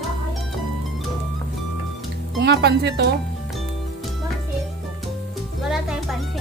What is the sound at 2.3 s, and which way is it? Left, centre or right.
Speech, right.